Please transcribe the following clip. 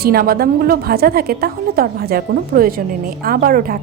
বাদামগুলো ভাজা থাকে তাহলে তো আর ভাজার কোনো প্রয়োজনই নেই। আবারও ঢাকা।